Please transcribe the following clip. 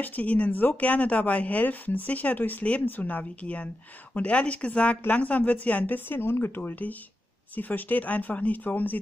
Möchte Ihnen so gerne dabei helfen, sicher durchs Leben zu navigieren. Und ehrlich gesagt, langsam wird sie ein bisschen ungeduldig. Sie versteht einfach nicht, warum sie